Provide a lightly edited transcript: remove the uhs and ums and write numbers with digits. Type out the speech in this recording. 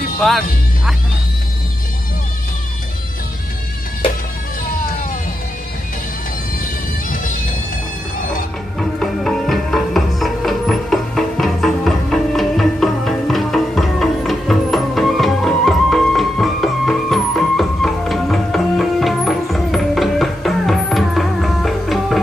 Ban.